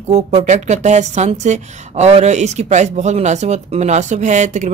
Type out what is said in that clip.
को प्रोटेक्ट करता है सन से और इसकी प्राइस बहुत मुनासिब है, तकरीबन।